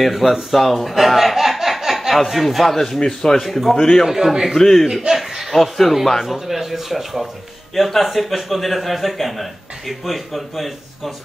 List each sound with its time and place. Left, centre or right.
0.0 s a man's voice: centre
3.7 s a man's voice: left
4.1 s speech: centre
4.6 s a man's voice: centre
5.0 s chuckle: centre
5.5 s speech: centre
6.2 s speech: centre
7.7 s speech: centre